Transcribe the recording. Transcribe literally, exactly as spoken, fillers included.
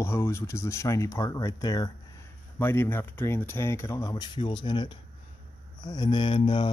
Hose, which is the shiny part right there. Might even have to drain the tank. I don't know how much fuel's in it. And then uh,